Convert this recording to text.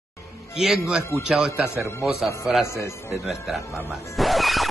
¿Quién no ha escuchado estas hermosas frases de nuestras mamás?